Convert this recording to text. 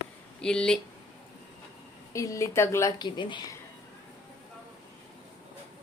ಇಲ್ಲಿ ಇಲ್ಲಿ ತಗ್ಲಾಕಿದ್ದೀನಿ.